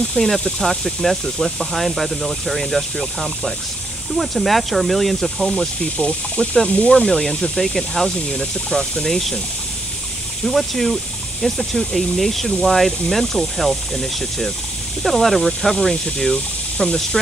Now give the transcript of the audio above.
Clean up the toxic messes left behind by the military-industrial complex. We want to match our millions of homeless people with the more millions of vacant housing units across the nation. We want to institute a nationwide mental health initiative. We've got a lot of recovering to do from the stress.